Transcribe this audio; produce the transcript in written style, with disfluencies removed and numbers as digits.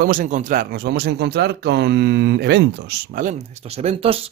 Podemos encontrar? Nos vamos a encontrar con eventos, ¿vale? Estos eventos.